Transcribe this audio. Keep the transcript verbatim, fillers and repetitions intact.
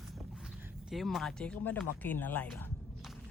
เจ๊มาเจ๊ก็ไม่ได้มากินอะไรหรอก